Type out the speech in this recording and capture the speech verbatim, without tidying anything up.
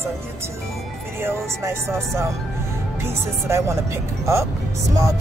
Some YouTube videos, and I saw some pieces that I want to pick up, small.